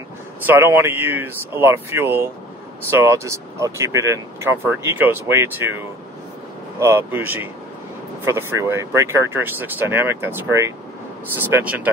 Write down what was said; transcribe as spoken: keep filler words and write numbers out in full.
So I don't want to use a lot of fuel, so I'll just I'll keep it in comfort. Eco is way too uh, bougie for the freeway. Brake characteristics dynamic, that's great. Suspension